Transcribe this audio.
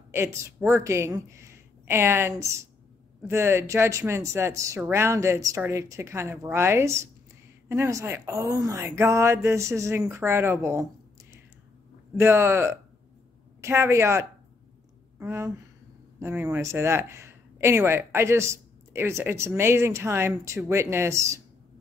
It's working. And the judgments that surrounded started to kind of rise. And I was like, oh my God, this is incredible. The caveat, well, I don't even want to say that. Anyway, it's an amazing time to witness.